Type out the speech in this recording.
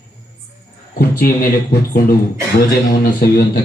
ಕುರ್ಚಿಯ ಮೇಲೆ ಕೂತ್ಕೊಂಡು ಭೋಜನವನ್ನು ಸವಿಯುವಂಥ.